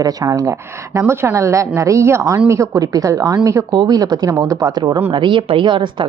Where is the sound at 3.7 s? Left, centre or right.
Right.